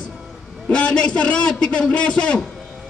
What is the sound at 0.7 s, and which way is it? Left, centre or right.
A man's voice, left.